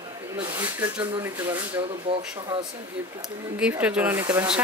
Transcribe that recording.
এগুলো গিফটের জন্য নিতে পারেন, যেহেতু বক্স সহ আছে, গিফটের জন্য নিতে পারেন।